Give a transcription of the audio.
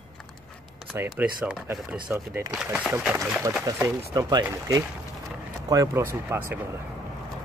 Isso aí é pressão, pega a pressão aqui dentro, tem que ficar destampando, não pode ficar sem destampar ele, ok? Qual é o próximo passo agora?